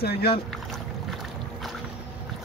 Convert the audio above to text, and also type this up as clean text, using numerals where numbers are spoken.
Sen gel.